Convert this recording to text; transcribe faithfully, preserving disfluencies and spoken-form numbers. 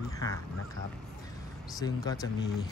วิหารนะครับ ซึ่งก็จะมี